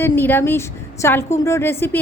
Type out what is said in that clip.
নিরামিষ চাল কুমড়োর রেসিপি।